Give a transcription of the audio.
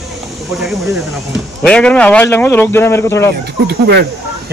ऊपर जाके मुझे दे देना फोन। भैया अगर मैं आवाज़ लगाऊँ तो रोक देना मेरे को थोड़ा। तू बैठ।